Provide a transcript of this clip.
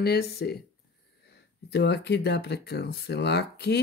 Então, aqui dá para cancelar aqui.